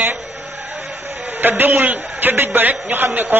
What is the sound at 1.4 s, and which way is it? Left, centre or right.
A man's voice, right.